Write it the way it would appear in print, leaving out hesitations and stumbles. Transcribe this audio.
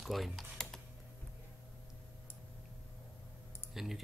Coin, and you